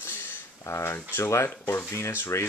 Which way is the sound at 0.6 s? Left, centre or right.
Left.